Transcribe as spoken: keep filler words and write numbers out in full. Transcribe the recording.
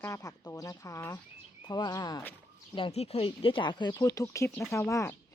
กล้าผักโตนะคะ เพราะว่าอย่างที่เคยยะจ๋าเคยพูดทุกคลิปนะคะว่า